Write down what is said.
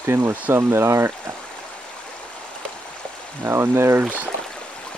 In with some that aren't. That one there's.